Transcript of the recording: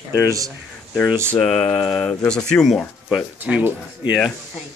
There's a few more, but we will. Yeah.